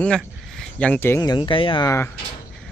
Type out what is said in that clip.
Vận chuyển những cái.